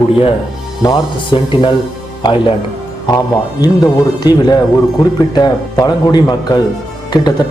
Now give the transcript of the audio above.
கூடிய north sentinel island. ஆமாம், இந்த ஒரு தீவில் ஒரு குறிப்பிட்ட பழங்குடி மக்கள் கிட்டத்தட்ட